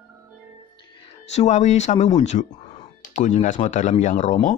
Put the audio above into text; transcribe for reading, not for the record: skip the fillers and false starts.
Suwawi sami munjuk. Kunjung asma dalem Yang Rama.